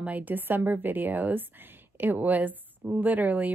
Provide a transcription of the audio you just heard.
My December videos, it was literally